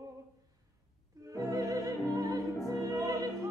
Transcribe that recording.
(no speech)